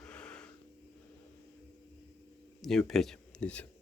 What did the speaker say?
І опять, дивіться.